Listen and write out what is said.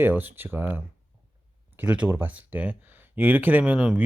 수치가 기술적으로 봤을 때 이거 이렇게 되면은.